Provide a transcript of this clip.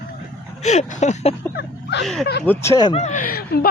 বুঝছেন?